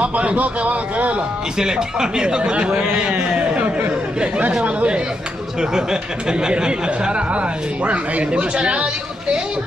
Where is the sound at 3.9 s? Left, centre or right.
Right.